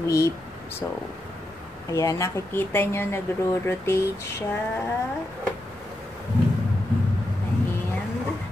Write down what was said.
Sweep. So, ayan, nakikita nyo, nagro-rotate siya. And,